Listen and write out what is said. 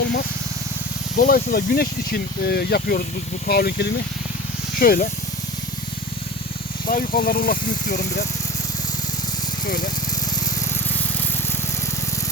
Olmaz. Dolayısıyla güneş için yapıyoruz biz bu kaolin kilini. Şöyle. Daha yukarılara ulaşsın istiyorum biraz. Şöyle.